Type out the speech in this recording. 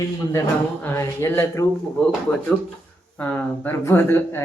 ಇನ್ನು ಮುಂದೆ ನಾವು ಎಲ್ಲಾದರೂ ಹೋಗ್ಬೋದು, ಬರ್ಬೋದು.